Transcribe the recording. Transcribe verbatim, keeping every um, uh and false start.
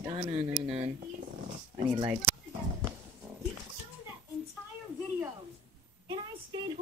Dun, dun, dun, dun. I need light. You filmed that entire video, and I stayed.